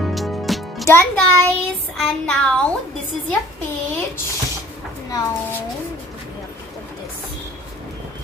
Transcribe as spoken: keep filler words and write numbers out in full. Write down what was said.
Done guys, and now this is your page. Now we have to put this.